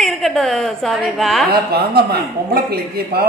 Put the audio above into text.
இருக்கட்டும் சாமிமா. வாங்கம்மா, பொம்பளை பிள்ளைக்கு.